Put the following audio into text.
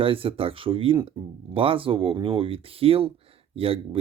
Так, що він базово, в нього відхил, якби.